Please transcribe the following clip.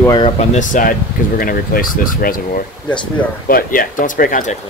Wire up on this side because we're going to replace this reservoir. Yes, we are. But yeah, don't spray contact cleaner.